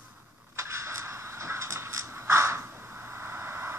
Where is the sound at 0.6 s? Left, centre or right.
Right.